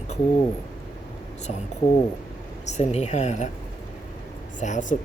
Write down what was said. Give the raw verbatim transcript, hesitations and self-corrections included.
คู่ สองคู่ เส้นที่ห้าละ สาวสุด